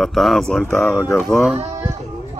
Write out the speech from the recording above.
את ההר, אז רואים את ההר הגבוה.